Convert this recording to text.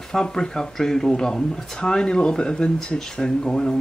Fabric I've doodled on, a tiny little bit of vintage thing going on.